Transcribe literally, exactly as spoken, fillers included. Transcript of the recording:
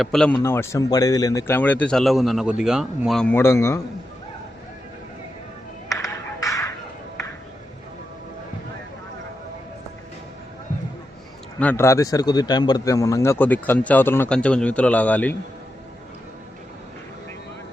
చెప్పలేమన్నా వర్షం పడేది లేదు. క్లైమేట్ అయితే చల్లగా ఉందన్న కొద్దిగా మోడంగా. నా డ్రా తీసరికి కొద్దిగా టైం పడుతుంది ఏమన్నా, ఇంకా కొద్దిగా కంచె అవతల ఉన్న కంచె కొంచెం ఇవతల లాగాలి.